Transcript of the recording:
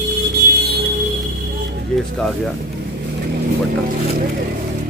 ये इसका आ गया दुपट्टा।